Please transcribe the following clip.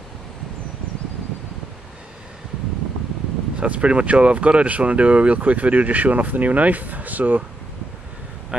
So that's pretty much all I've got. I just want to do a real quick video just showing off the new knife. So.